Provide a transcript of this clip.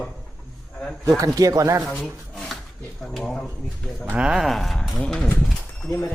อันนั้น ดูคันเกียร์ก่อนนะ ทางนี้ ทางนี้ต้องมีเกียร์ก่อน มานี่ นี่ไม่